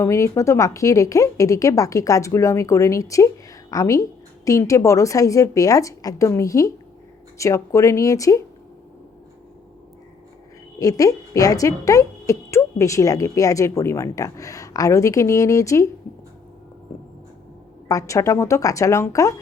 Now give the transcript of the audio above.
Minute মতো মাখিয়ে রেখে এদিকে বাকি কাজগুলো আমি করে নিচ্ছি। আমি 3টে বড় সাইজের পেঁয়াজ একদম মিহি চপ করে নিয়েছি। এতে পেঁয়াজেরটাই একটু বেশি লাগে, পেঁয়াজের পরিমাণটা। আর ওদিকে নিয়ে নিয়েছি 5-6টা মতো কাঁচা লঙ্কা।